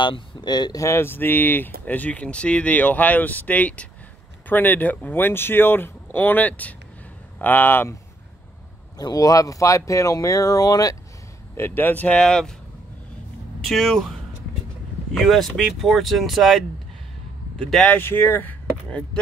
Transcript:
It has the, as you can see, the Ohio State printed windshield on it. It will have a 5-panel mirror on it. It does have two USB ports inside the dash here, right.